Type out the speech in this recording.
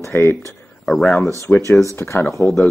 Taped around the switches to kind of hold those.